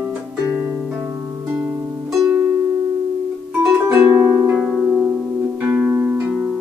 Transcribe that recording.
(no speech)